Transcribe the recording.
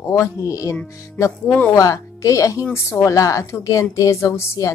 Aw hi in, na kung ua kei a hing sawl a, a thugente zosia.